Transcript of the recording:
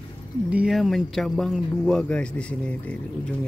Dia mencabang dua guys di sini di ujungnya.